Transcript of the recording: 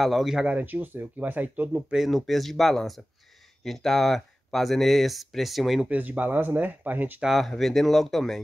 Logo e já garantir o seu, que vai sair todo no peso de balança. A gente tá fazendo esse precinho aí no peso de balança, né? Pra gente tá vendendo logo também.